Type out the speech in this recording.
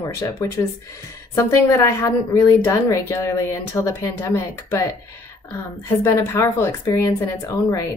Worship, which was something that I hadn't really done regularly until the pandemic, but has been a powerful experience in its own right.